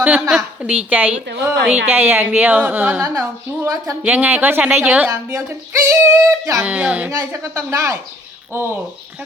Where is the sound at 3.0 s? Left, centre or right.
Right.